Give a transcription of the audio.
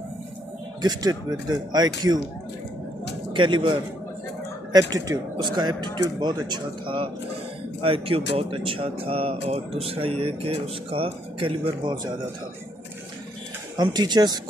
Gifted with IQ, caliber, aptitude. उसका aptitude बहुत अच्छा था, IQ बहुत अच्छा था और दूसरा ये कि उसका कैलिबर बहुत ज़्यादा था। हम टीचर्स।